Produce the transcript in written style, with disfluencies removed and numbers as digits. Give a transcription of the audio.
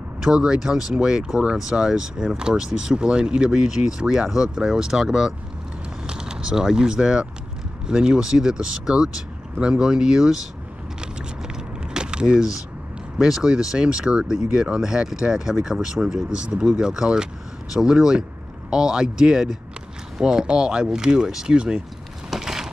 Tour grade tungsten weight, 1/4 ounce size, and of course the Superline EWG 3/0 hook that I always talk about. So I use that. And then you will see that the skirt that I'm going to use is basically the same skirt that you get on the Hack Attack heavy cover swim jig. This is the bluegill color. So literally all I did, well, all I will do, excuse me,